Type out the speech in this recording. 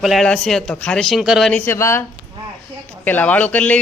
પલાળ્યા છે તો ખારેશિંગ કરવાની છે બા. પેલા વાળો કરી લેવી.